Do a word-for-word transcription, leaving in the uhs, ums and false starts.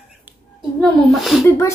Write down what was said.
Tignan mo, ma- ibiburst.